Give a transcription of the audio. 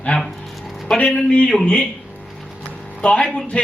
นะครับ ประเด็นมันมีอยู่อย่างนี้ ต่อให้คุณเท